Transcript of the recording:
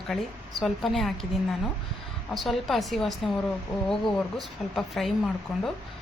ಹಾಕೊಳ್ಳಿ. ಸ್ವಲ್ಪನೇ ಹಾಕಿದ್ದೀನಿ ನಾನು. ಸ್ವಲ್ಪ ಹಸಿ ವಾಸನೆ ಹೋಗೋವರೆಗೂ ಸ್ವಲ್ಪ ಫ್ರೈ ಮಾಡಿಕೊಂಡು.